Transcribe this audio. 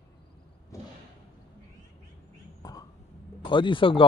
어디선가.